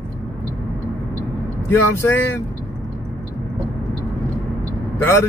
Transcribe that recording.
You know what I'm saying? The other